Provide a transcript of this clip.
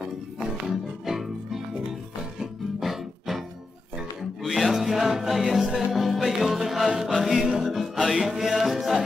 גויסתי לטייסת ביום אחד בהיר, הייתי אז צעיר.